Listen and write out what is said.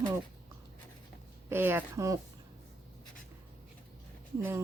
6 8 6 1